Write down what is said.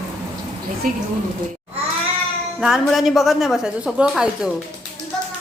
पैसे घेऊ नको. लहान मुलांनी बघत नाही बसायचं, सगळं खायचं.